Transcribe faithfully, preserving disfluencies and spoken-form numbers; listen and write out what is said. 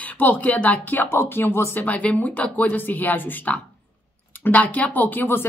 Porque daqui a pouquinho você vai ver muita coisa se reajustar. Daqui a pouquinho você